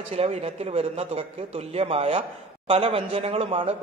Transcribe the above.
ചിലവ് ഇനത്തിൽ വരുന്ന തുകക്ക് തുല്യമായ പല വ്യഞ്ജനങ്ങളുമാണ്.